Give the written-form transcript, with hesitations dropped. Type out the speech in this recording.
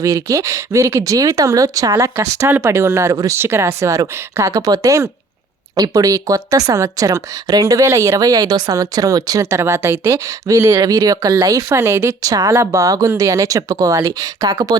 వీరికి జీవితంలో చాలా కష్టాలు పడి ఉన్నారు వృశ్చిక రాశివారు. కాకపోతే ఇప్పుడు ఈ కొత్త సంవత్సరం 2025 సంవత్సరం వచ్చిన తర్వాత అయితే వీరి యొక్క లైఫ్ అనేది చాలా బాగుంది అనే చెప్పుకోవాలి. కాకపోతే.